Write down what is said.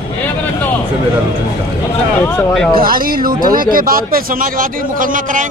उनसे मेरा लूटने कहा जाता है। एक सवाल, गाड़ी लूटने के बाद पे समाजवादी मुकदमा कराएंगे।